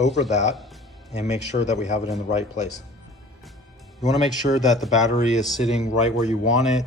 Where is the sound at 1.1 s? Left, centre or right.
Left.